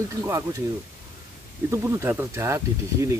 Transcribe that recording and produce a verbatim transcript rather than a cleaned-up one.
Iki kok aku sing itu pun udah terjadi di sini.